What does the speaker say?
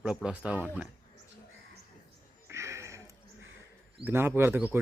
అప్పుడప్పుడు వస్తూ ఉంటున్నాయి. జ్ఞాపకార్థక.